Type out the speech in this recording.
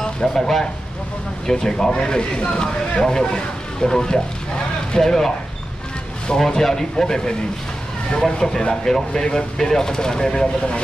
200块，就找到买买紧，我休困，这好食，食无？都好食，你我袂骗你。这阮足济人家拢买个买了，阁转来买，买了阁转来。